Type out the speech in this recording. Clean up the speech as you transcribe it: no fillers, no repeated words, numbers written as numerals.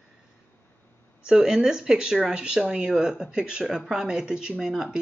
So in this picture, I'm showing you a primate that you may not be